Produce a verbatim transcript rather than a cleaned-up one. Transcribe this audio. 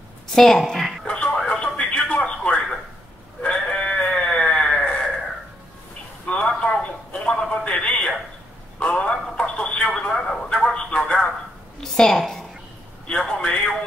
Certo. Eu só, eu só pedi duas coisas. É, lá para um, uma lavanderia, lá para o pastor Silvio, lá o negócio dos drogados. Certo. E arrumei um.